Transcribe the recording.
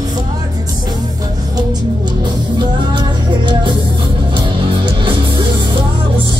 If I could sleep, I'd hold you in my head. If I was